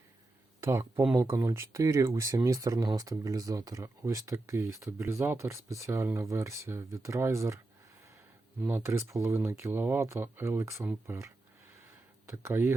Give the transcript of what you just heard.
Так, помилка 0,4 у сімісторного стабілізатора. Ось такий стабілізатор, спеціальна версія від Riser на 3,5 кВт LX Ampere. Така.